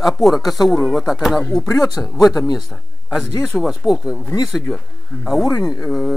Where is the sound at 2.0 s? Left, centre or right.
Centre.